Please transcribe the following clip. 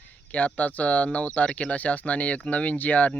की आताच 9 तारखेला शासनाने एक नवीन GR.